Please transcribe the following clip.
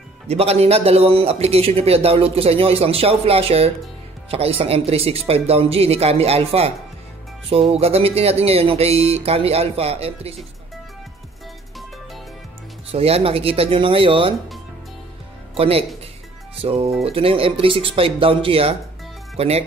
Di ba kanina, dalawang application yung pina-download ko sa inyo, isang Xiao Flasher, tsaka isang M365 Down G ni Kami Alpha. So, gagamitin natin ngayon yung kay Kami Alpha M365. So, yan, makikita nyo na ngayon. Connect. So, ito na yung M365 Down G ha. Connect.